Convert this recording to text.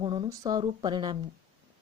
ગુણોનું સ્વરૂપ પરિણામ.